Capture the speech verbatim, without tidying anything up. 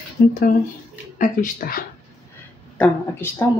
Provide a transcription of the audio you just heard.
Então, aqui está. Então, aqui está.